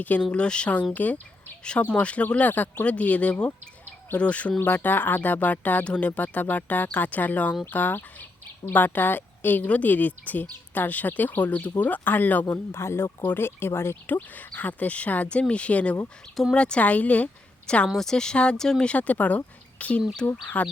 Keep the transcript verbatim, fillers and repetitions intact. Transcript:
চিকেনগুলোর সঙ্গে সব মশলাগুলো এক এক করে দিয়ে দেব। রসুন বাটা, আদা বাটা, ধনেপাতা বাটা, কাঁচা লঙ্কা বাটা এইগুলো দিয়ে দিচ্ছি। তার সাথে হলুদ গুঁড়ো আর লবণ ভালো করে এবার একটু হাতের সাহায্যে মিশিয়ে নেব। তোমরা চাইলে চামচের সাহায্যেও মেশাতে পারো, কিন্তু হাত।